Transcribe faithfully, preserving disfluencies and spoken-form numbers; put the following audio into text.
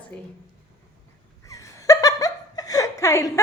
खायला.